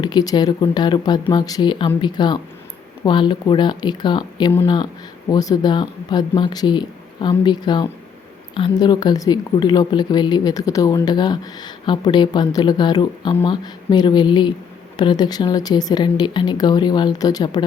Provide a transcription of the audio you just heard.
గుడికి చేరుకుంటారు పద్మాక్షి, అంబిక వాళ్ళు కూడా. ఇక యమున, వసుధ, పద్మాక్షి, అంబిక అందరూ కలిసి గుడి లోపలికి వెళ్ళి వెతుకుతూ ఉండగా అప్పుడే పంతులు గారు, అమ్మ మీరు వెళ్ళి ప్రదక్షిణలు చేసి రండి అని గౌరీ వాళ్ళతో చెప్పడం.